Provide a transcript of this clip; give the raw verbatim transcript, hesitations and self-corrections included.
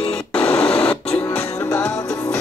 Dreaming about the